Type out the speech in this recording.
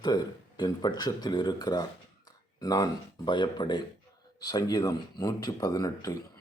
கர்த்தர் என் பட்சத்தில் இருக்கிறார், நான் பயப்படேன். சங்கீதம் 118.